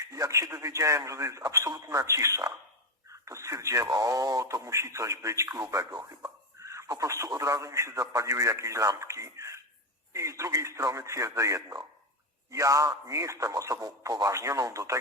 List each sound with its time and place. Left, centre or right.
0.0 s a man's voice: right
5.7 s radio: right
7.0 s a man's voice: right